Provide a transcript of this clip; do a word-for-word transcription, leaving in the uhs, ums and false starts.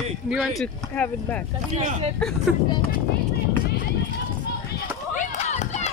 Do you want to have it back?